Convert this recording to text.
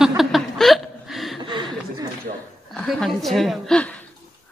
This is my job.